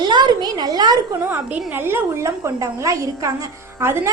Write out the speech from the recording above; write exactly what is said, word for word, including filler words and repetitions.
எல்லாருமே நல்லா இருக்கணும் அப்படின்னு நல்ல உள்ளம் கொண்டவங்களா இருக்காங்க. அதனால.